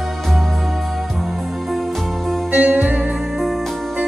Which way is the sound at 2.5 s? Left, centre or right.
Right.